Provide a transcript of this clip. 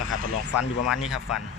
ราคาต่อรองฟันอยู่ประมาณนี้ครับฟัน